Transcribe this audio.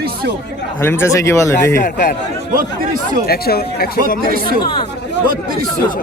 হালিম চাচা কি বলে দেখি। 3200। 100 100 কম। 3200, 3200।